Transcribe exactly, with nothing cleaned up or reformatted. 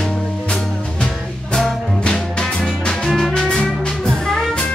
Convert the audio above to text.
(no speech)